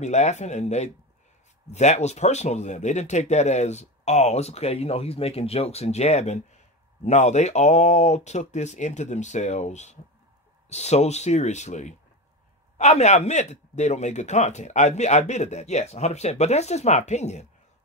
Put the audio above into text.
Me laughing, and that was personal to them. They didn't take that as, oh, it's okay, you know, he's making jokes and jabbing. No, they all took this into themselves so seriously. I mean, I admit that they don't make good content. I admitted that, yes, 100%. But that's just my opinion.